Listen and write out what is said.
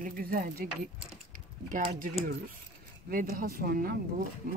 Güzelce gerdiriyoruz ve daha sonra bu.